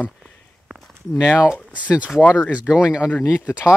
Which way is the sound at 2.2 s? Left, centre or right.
Left.